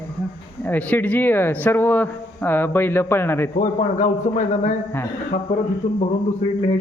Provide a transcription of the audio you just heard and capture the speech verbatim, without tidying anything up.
अ, शेटजी, अ, सर्व अ, बैल पळणार आहेत? होय, पण गावचं मैदान आहे. हा. हा परत इथून भरून दुसरीकडे.